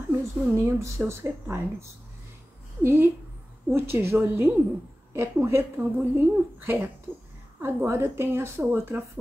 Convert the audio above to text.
Unindo seus retalhos. E o tijolinho é com retangulinho reto. Agora tem essa outra